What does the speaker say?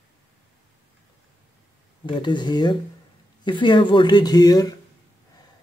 That is here. If we have voltage here,